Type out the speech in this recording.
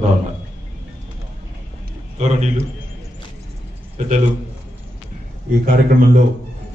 ఉన్నారు. గౌరవనీయులు పెద్దలు ఈ కార్యక్రమంలో.